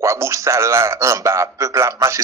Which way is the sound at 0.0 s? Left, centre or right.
Right.